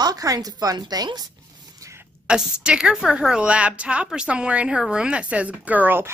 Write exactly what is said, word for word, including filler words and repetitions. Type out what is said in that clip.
All kinds of fun things. A sticker for her laptop or somewhere in her room that says Girl.